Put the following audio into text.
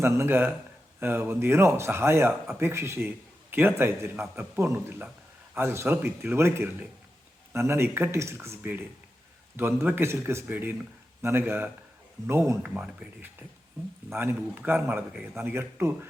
ನನಗೆ ಒಂದು ಏನೋ ಸಹಾಯ ಅಪೇಕ್ಷಿಸಿ ಕೇಳ್ತಾ ಇದ್ದೀರಿ, ನಾ ತಪ್ಪು ಅನ್ನೋದಿಲ್ಲ. ಆದರೆ ಸ್ವಲ್ಪ ಈ ತಿಳುವಳಿಕೆ ಇರಲಿ. ನನ್ನನ್ನು ಇಕ್ಕಟ್ಟಿಗೆ ಸಿಲುಕಿಸಬೇಡಿ, ದ್ವಂದ್ವಕ್ಕೆ ಸಿಲುಕಿಸಬೇಡಿ, ನನಗೆ ನೋವು ಉಂಟು ಮಾಡಬೇಡಿ ಇಷ್ಟೇ. ನಾನು ನಿಮಗೆ ಉಪಕಾರ ಮಾಡಬೇಕಾಗಿದೆ. ನನಗೆಷ್ಟು.